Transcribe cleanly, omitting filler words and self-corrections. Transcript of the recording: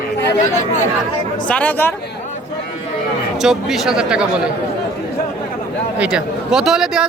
4000, 24,000 টাকা বলে। এইটা কত হলে দেওয়া?